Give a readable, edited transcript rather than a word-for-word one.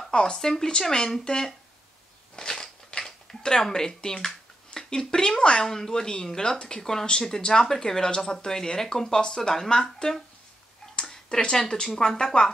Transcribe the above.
Ho semplicemente tre ombretti. Il primo è un duo di Inglot che conoscete già perché ve l'ho già fatto vedere, composto dal matte 354